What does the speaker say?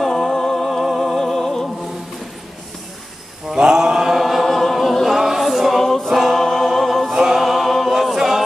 Fa, la, sol, sol, sol, la, sol.